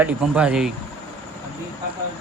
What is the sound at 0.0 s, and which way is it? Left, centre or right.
Speech, centre.